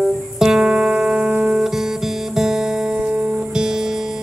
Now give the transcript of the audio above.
(no speech)